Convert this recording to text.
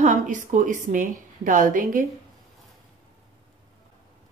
हम इसको इसमें डाल देंगे।